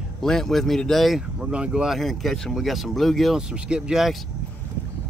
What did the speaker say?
Lent with me today. We're going to go out here and catch some. We got some bluegill and some skipjacks.